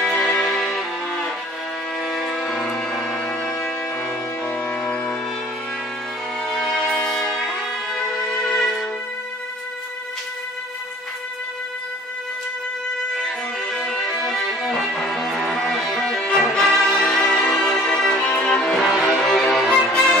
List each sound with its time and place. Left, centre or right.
0.0 s music: centre
6.4 s music: centre
13.1 s music: centre
17.4 s violin: centre